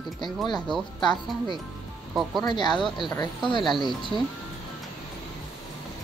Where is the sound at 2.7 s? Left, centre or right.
Centre.